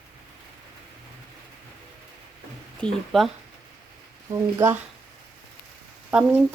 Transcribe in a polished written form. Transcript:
Diba? Bongga. Paminta.